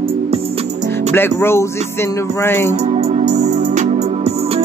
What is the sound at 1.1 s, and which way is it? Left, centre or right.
Speech, centre.